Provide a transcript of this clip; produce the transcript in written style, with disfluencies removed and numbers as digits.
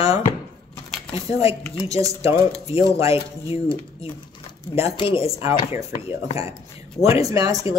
I feel like you just don't feel like you nothing is out here for you. Okay. What is masculine?